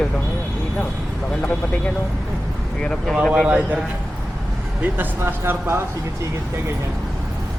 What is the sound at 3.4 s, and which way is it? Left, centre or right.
Speech, centre.